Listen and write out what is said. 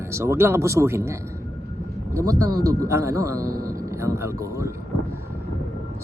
So wag lang abusuhin nga. Gamot ng dugo ang alcohol.